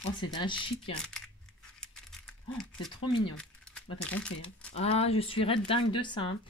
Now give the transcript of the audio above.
Oh, c'est d'un chic. Oh, c'est trop mignon. Bah, t'as compris. Hein. Ah, je suis raide dingue de ça. Hein.